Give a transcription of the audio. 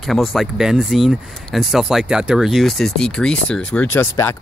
Chemicals like benzene and stuff like that that were used as degreasers. We're just back.